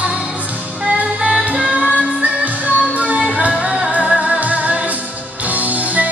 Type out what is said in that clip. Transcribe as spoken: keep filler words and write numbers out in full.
And their dances unrehearsed.